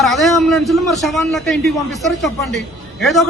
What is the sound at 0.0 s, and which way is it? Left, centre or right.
A man's voice, centre.